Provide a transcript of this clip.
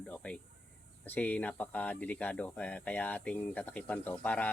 Okay. Kasi napakadelikado, kaya ating tatakipan to para